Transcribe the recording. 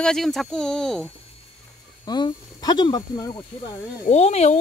제가 지금 자꾸 어? 파 좀 밟지 말고 제발. 오메.